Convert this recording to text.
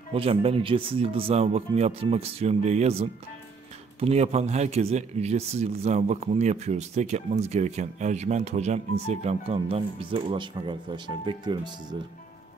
Hocam ben ücretsiz yıldızname bakımı yaptırmak istiyorum diye yazın. Bunu yapan herkese ücretsiz yıldızname bakımını yapıyoruz. Tek yapmanız gereken Ercüment Hocam Instagram kanalından bize ulaşmak arkadaşlar. Bekliyorum sizleri.